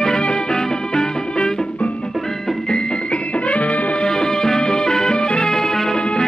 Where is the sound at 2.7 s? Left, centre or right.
Left.